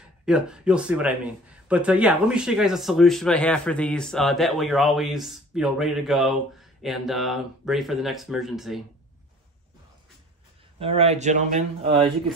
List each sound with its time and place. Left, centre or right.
0.2 s a man's voice: centre
10.8 s speech: centre